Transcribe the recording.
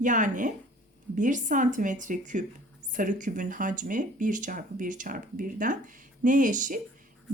Yani 1 santimetre küp sarı kübün hacmi 1 çarpı 1 çarpı 1'den neye eşit?